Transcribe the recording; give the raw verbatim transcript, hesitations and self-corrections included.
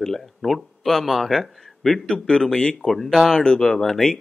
இல்லை, நுட்பமாக வீட்டு பெருமையை கொண்டாடுபவனை.